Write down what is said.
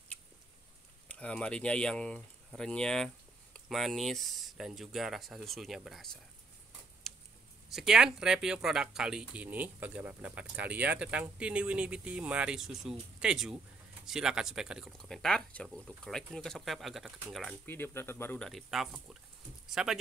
Marinya yang renyah, manis, dan juga rasa susunya berasa. Sekian review produk kali ini. Bagaimana pendapat kalian tentang Teeny Weeny Bitty Mari Susu Keju? Silahkan sampaikan di kolom komentar. Jangan lupa untuk like dan juga subscribe agar tak ketinggalan video produk terbaru dari Tafakur. Sampai jumpa.